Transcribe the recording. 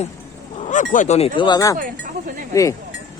ควายตัวนี้ถือว่างาม นี่